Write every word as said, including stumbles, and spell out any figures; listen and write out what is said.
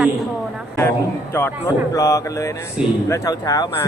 โทนะคะ สอง จอดรถรอกันเลยนะ สี่ และเช้าเช้าๆมา